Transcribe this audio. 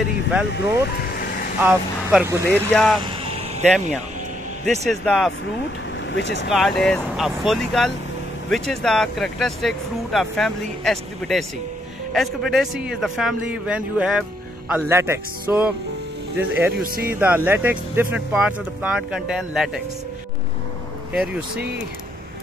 Very well growth of Pergularia daemia. This is the fruit which is called as a follicle, which is the characteristic fruit of family Asclepiadaceae. Asclepiadaceae is the family when you have a latex. So this here you see the latex, different parts of the plant contain latex. Here you see